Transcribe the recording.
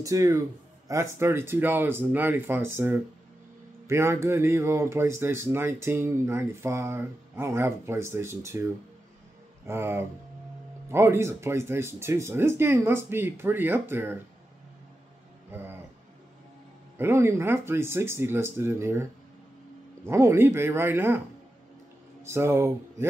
2, that's $32.95. Beyond Good and Evil on PlayStation, $19.95. I don't have a PlayStation 2. Oh, these are PlayStation 2, so this game must be pretty up there. I don't even have 360 listed in here. I'm on eBay right now. So, yeah.